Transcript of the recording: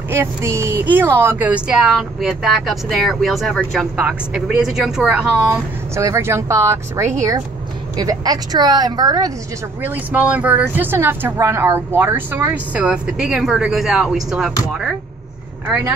If the ELOG goes down, we have backups in there. We also have our junk box. Everybody has a junk drawer at home. So we have our junk box right here. We have an extra inverter. This is just a really small inverter, just enough to run our water source. So if the big inverter goes out, we still have water. All right, now